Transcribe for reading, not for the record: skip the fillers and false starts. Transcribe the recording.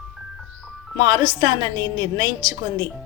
మారుస్తానని నిర్ణయించుకుంది.